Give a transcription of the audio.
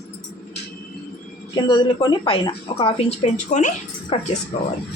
కింద వదులుకొని పైన ఒక హాఫ్ ఇంచ్ పెంచుకొని కట్ చేసుకోవాలి.